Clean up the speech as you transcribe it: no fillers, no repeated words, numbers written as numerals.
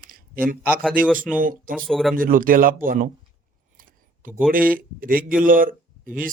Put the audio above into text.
એમ આખા દિવસનું 300 ગ્રામ જેટલું તેલ આપવાનું. તો ઘોડી રેગ્યુલર 20.